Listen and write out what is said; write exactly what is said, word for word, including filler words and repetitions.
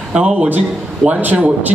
然后我就完全我。